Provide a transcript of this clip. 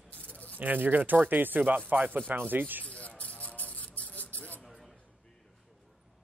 And you're going to torque these to about 5 foot-pounds each.